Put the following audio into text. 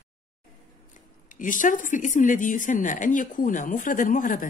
يشترط في الاسم الذي يثنى أن يكون مفردا معربا.